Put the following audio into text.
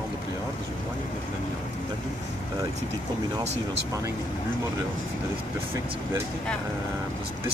Per jaar, dat is wel belangrijk dat je dat niet op een dag doet. Ik vind die combinatie van spanning en humor, ja, ik vind dat echt perfect werken. Dat is best.